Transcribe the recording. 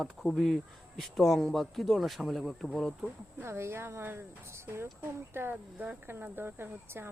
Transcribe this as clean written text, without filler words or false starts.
খুবই স্ট্রং বা কি ধরনের স্বামী লাগবে একটু বলো তো? না ভাইয়া, আমার সেরকমটা দরকার না, দরকার হচ্ছে।